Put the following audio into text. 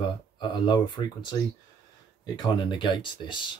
At a lower frequency, it kind of negates this.